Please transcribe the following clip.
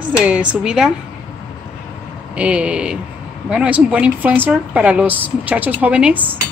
De su vida. Bueno, es un buen influencer para los muchachos jóvenes.